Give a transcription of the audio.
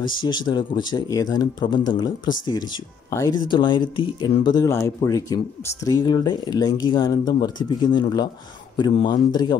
സവിശേഷതകളെക്കുറിച്ച് ഏതാനും പ്രബന്ധങ്ങൾ പ്രസിദ്ധീകരിച്ചു. 1980കളായപ്പോഴേക്കും സ്ത്രീകളുടെ ലൈംഗികാനന്ദം വർദ്ധിപ്പിക്കുന്നതിനുള്ള ഒരു മാന്ത്രിക